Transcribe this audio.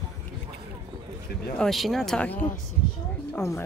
Oh, is she not talking? Oh my.